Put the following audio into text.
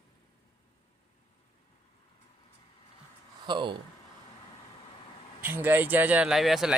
হো গাইজ, যারা যারা লাইভে আছে।